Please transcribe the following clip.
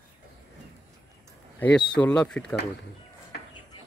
ये 16 फीट का रोड है।